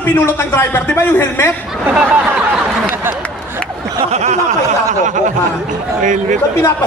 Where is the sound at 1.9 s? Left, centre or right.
Centre.